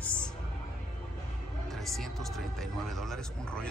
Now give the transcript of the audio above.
$339, un rollo.